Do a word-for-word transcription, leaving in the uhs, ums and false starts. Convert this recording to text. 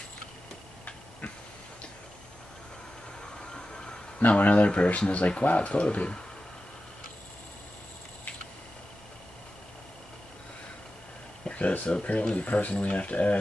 No, another person is like, wow, it's cold up here. Okay, so apparently the person we have to ask.